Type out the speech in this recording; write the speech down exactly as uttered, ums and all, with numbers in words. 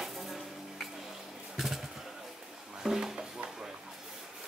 My work.